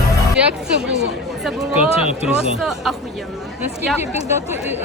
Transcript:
Як це було? Це було Катя просто ахуєнно. Наскільки піздато.